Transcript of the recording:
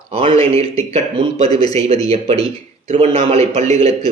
ஆன்லைனில் டிக்கெட் முன்பதிவு செய்வது எப்படி? திருவண்ணாமலை பள்ளிகளுக்கு.